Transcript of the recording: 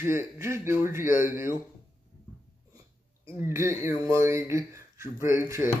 Shit, just do what you gotta do. Get your money, get your paycheck.